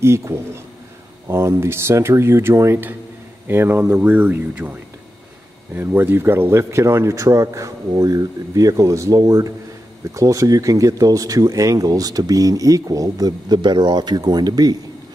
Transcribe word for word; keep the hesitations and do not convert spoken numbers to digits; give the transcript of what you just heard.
Equal on the center U-joint and on the rear U-joint. And whether you've got a lift kit on your truck or your vehicle is lowered, the closer you can get those two angles to being equal, the, the better off you're going to be.